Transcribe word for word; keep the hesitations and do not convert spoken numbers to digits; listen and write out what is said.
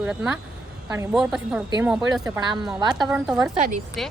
સુરતમાં, કારણ કે બોર પછી થોડોક ધીમો પડ્યો છે, પણ આમ વાતાવરણ તો વરસાદી જ છે.